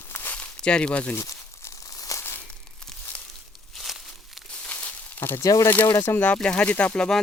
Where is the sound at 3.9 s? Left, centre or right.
Centre.